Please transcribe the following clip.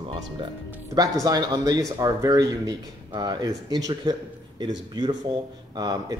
Awesome deck. The back design on these are very unique. It is intricate, it is beautiful. It's